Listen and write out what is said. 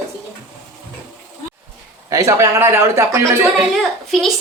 Guys, അപ്പൊ ഞങ്ങളുടെ രാവിലത്തെ അപ്പം ചൂടല് ഫിനിഷ്.